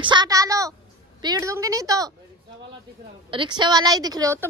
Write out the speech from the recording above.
Rickshaw हटा लो, पीट दूंगी नहीं तो। रिक्शे वाला ही दिख रहे हो तुम।